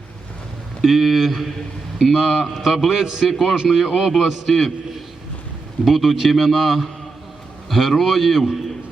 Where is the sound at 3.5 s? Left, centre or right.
Centre.